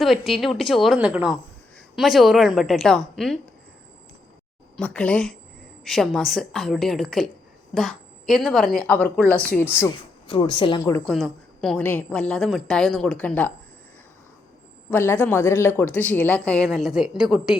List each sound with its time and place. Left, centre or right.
0.0 s a woman's voice: centre
4.8 s a woman's voice: centre
11.0 s a woman's voice: centre
14.8 s speech: centre